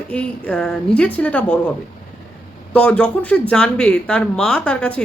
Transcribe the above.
এই নিজের ছেলেটা বড় হবে, তো যখন সে জানবে তার মা তার কাছে।